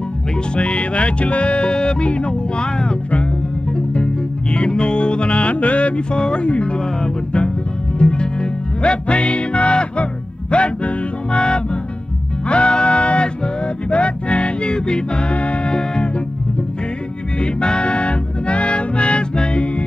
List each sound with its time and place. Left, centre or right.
0.6 s music: left
8.0 s music: left
17.4 s music: left